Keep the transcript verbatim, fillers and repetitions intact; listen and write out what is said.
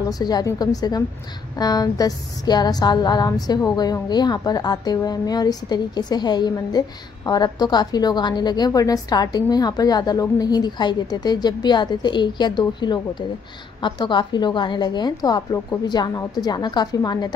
से जा रही हूँ, कम से कम दस ग्यारह साल आराम से हो गए होंगे यहाँ पर आते हुए हमें। और इसी तरीके से है ये मंदिर। और अब तो काफ़ी लोग आने लगे हैं, वरना स्टार्टिंग में यहाँ पर ज़्यादा लोग नहीं दिखाई देते थे। जब भी आते थे एक या दो ही लोग होते थे। अब तो काफ़ी लोग आने लगे हैं। तो आप लोग को भी जाना हो तो जाना, काफ़ी मान्यता।